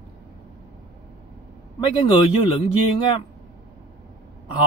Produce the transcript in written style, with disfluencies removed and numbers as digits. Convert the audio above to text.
Mấy cái người dư luận viên á, họ.